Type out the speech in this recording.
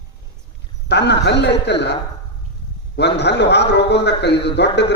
ತನ್ನ ಹಲ್ಲು ಐತಲ್ಲ, ಒಂದ್ ಹಲ್ಲು ಹೋದ್ರ ಹೋಗೋಲ್ದಕ್ಕ ಇದು ದೊಡ್ಡ.